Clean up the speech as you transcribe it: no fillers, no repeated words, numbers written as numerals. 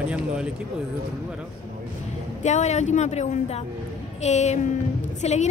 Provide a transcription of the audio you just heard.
Acompañando al equipo desde otro lugar ahora. Te hago la última pregunta. Se les viene